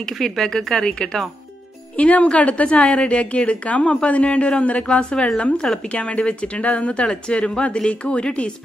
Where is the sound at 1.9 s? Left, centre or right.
Left.